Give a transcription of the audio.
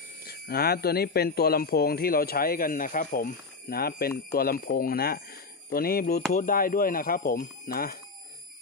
นะตัวนี้เป็นตัวลำโพงที่เราใช้กันนะครับผมนะเป็นตัวลำโพงนะตัวนี้บลูทูธได้ด้วยนะครับผมนะ